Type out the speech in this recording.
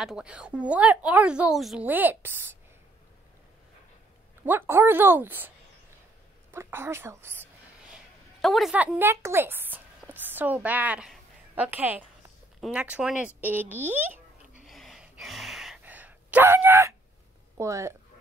What are those lips? What are those? What are those? And what is that necklace? It's so bad. Okay, next one is Iggy. Junior! What?